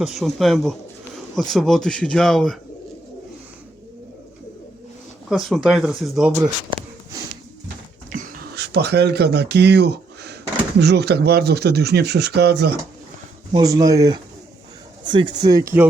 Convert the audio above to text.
Sprzątnąłem, bo od soboty siedziały. A sprzątanie teraz jest dobre. Szpachelka na kiju. Brzuch tak bardzo wtedy już nie przeszkadza. Można je cyk, cyk i.